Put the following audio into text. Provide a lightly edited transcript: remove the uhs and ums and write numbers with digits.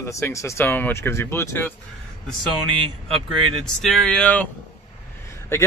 The Sync system, which gives you Bluetooth, the Sony upgraded stereo. Again,